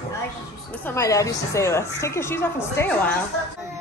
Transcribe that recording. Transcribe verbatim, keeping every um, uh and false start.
That's what my dad used to say to us. Take your shoes off and stay a while.